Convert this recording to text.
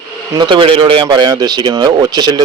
ഇന്നത്തെ വീഡിയോയിലൂടെ ഞാൻ പറയാൻ ഉദ്ദേശിക്കുന്നത് ഒച്ചുശല്യത്തെ.